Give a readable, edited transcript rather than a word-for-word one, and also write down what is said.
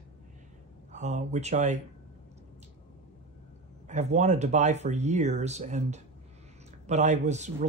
which I have wanted to buy for years, but I was